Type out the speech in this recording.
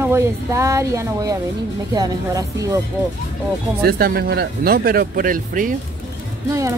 No voy a estar y ya no voy a venir. Me queda mejor así o como. Sí está mejor. No, pero por el frío. No, ya no.